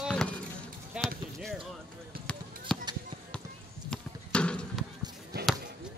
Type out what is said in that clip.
Captain here.